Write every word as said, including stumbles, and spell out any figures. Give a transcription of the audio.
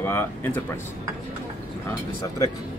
Enterprise, ajá, de Star Trek.